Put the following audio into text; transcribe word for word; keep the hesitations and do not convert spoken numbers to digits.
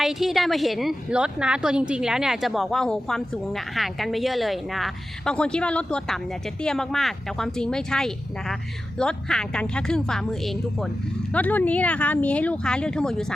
รที่ได้มาเห็นรถนะตัวจริงๆแล้วเนี่ยจะบอกว่าโหความสูงเนี่ยห่างกันไปเยอะเลยนะคะบางคนคิดว่ารถตัวต่ำเนี่ยจะเตี้ยมากๆ แต่ความจริงไม่ใช่นะคะรถห่างกันแค่ครึ่งฝ่ามือเองทุกคน รถรุ่นนี้นะคะมีให้ลูกค้าเลือกทั้งหมดอยู่